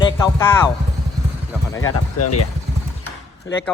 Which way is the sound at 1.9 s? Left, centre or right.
Left.